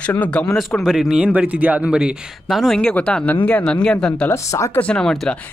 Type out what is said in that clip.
ಅಕ್ಷರನು ಗಮನಿಸ್ಕೊಂಡು ಬರೀ, ನೀನು ಏನು ಬರೀತಿದ್ಯಾ ಅದನ್ನು ಬರೀ. ನಾನು ಹೆಂಗೆ ಗೊತ್ತಾ, ನನಗೆ ಅಂತಲ್ಲ, ಸಾಕಷ್ಟು ಜನ ಮಾಡ್ತೀರಾ.